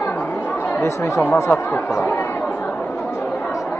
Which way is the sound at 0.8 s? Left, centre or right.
Left.